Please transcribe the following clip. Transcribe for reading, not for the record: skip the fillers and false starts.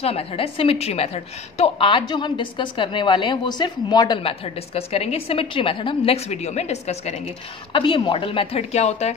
Method है symmetry method. तो आज जो हम डिस्कस करने वाले हैं वो सिर्फ model method discuss करेंगे, सिमेट्री मेथड हम नेक्स्ट वीडियो में डिस्कस करेंगे। अब ये मॉडल मेथड क्या होता है?